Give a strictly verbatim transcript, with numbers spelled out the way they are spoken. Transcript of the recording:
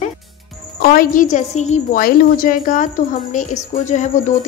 और ये जैसे ही बॉईल हो जाएगा तो हमने इसको जो है वो दो।